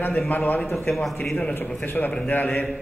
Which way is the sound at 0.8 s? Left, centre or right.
Centre.